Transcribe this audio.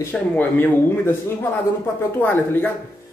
Deixa meio úmida assim, enrolada no papel toalha, tá ligado?